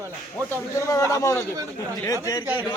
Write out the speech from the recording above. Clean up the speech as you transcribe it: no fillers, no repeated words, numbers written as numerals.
ஓட்டா விற்கணுமா வேண்டாமா உனக்கு?